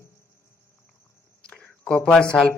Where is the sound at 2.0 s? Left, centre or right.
Centre.